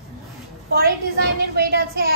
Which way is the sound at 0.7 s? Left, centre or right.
Right.